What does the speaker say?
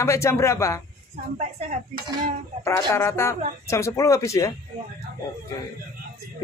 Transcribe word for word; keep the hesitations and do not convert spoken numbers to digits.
Sampai jam berapa? Sampai sehabisnya. Rata-rata jam sepuluh habis ya? Ya. Oke.